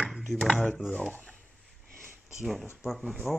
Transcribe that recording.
Und die behalten wir auch. So, das backen wir auch.